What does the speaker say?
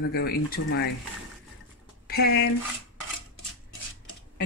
I'm going to go into my pan.